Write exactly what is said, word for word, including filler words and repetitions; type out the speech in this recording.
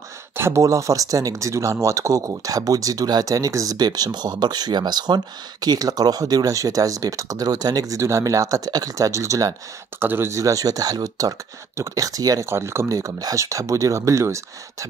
تحبوا la farce تانيك تزيدوا لها noix de coco، تحبوا تزيدوا لها تانيك الزبيب، شمخوه برك شوية ما سخون، كي يطلق روحو ديروا لها شوية تاع الزبيب. تقدروا تانيك تزيدوا لها ملعقة اكل تاع جلجلان، تقدروا تزيدوا لها شوية تاع حلوة الترك. دوك الاختيار يقعد لكم ليكم. الحشو تحبوا ديروه باللوز. تحبوا.